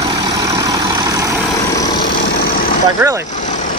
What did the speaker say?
Like, really?